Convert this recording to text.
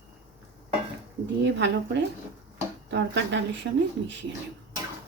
দিয়ে ভালো করে তরকার ডালের সঙ্গে মিশিয়ে নেব।